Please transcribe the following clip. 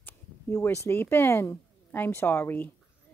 You were sleeping. I'm sorry.